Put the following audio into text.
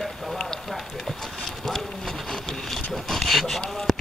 A lot of practice. Running knees is going to be quick. With a biological